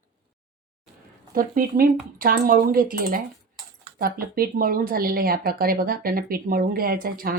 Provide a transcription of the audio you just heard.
तर पीठ मी छान मळून घेतलेलं आहे. तर आपलं पीठ मळून झालेलं आहे. ह्या प्रकारे बघा, आपल्याला पीठ मळून घ्यायचं आहे छान.